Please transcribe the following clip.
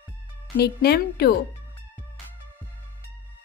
Nickname 2.